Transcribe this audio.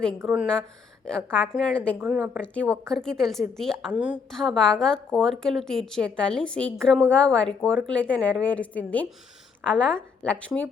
దగ్గరున్న, కాకినాడ దగ్గరున్న ప్రతి ఒక్కరికి తెలిసిద్ది. అంత బాగా కోరికలు తీర్చే తల్లి శీఘ్రముగా వారి కోరికలు అయితే నెరవేరుస్తుంది. అలా లక్ష్మీ.